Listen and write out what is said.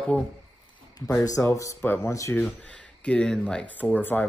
By yourselves, but once you get in like 4 or 5